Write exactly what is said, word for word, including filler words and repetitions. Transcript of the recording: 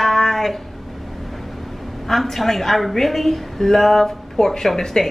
I'm telling you, I really love pork shoulder steak.